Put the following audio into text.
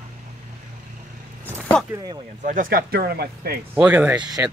Fucking aliens. I just got dirt on my face. Look at this shit.